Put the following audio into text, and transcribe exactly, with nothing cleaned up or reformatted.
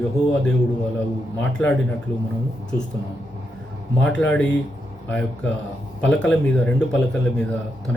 యెహోవా దేవుడు అలా మాట్లాడినట్లు మనము చూస్తున్నాము. మాట్లాడి ఆ యొక్క పలకల మీద, రెండు పలకల మీద తన.